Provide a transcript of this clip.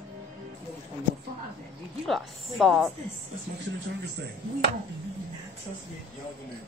That's what I thought. That's my chimichanga thing. We won't be needing that. Trust me, y'all gonna be.